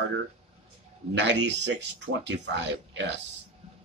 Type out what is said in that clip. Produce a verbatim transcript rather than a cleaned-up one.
ninety-six twenty-five S.